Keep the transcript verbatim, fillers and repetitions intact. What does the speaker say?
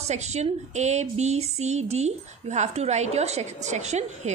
Section A, B, C, D. You have to write your section here.